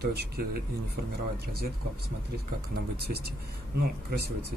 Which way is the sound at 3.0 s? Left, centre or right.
Right.